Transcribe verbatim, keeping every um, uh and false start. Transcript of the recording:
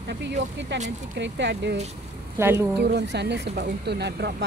Tapi you okey tak nanti kereta ada Lalu. Turun sana sebab untuk nak drop.